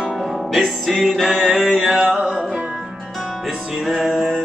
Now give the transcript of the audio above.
Nesine ya, nesine.